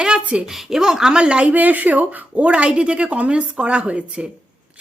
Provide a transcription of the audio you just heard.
আছে? এবং আমার লাইভে এসেও ওর আইডি থেকে কমেন্টস করা হয়েছে।